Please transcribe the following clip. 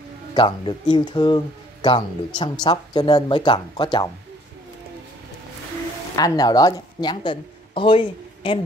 cần được yêu thương, cần được chăm sóc, cho nên mới cần có chồng. Anh nào đó nhắn tin: ôi em.